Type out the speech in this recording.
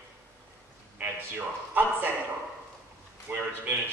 At zero. A zero. Where it's been in